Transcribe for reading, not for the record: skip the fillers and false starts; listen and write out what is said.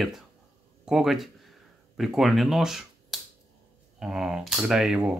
Коготь, прикольный нож. Когда я его